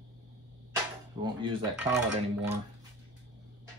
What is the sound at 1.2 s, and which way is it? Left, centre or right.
Speech, centre.